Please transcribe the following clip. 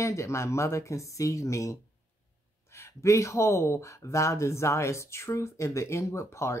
Did my mother conceive me. Behold, thou desirest truth in the inward parts.